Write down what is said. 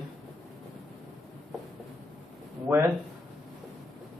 With.